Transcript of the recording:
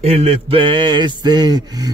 E le feste.